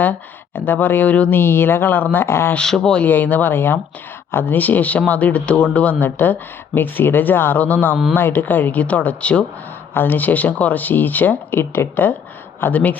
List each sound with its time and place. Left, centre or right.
0.0 s speech: left
2.6 s speech: centre
3.0 s speech: left